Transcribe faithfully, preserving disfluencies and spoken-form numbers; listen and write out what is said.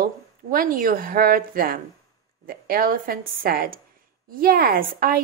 When you hurt them. The elephant said, "Yes, I.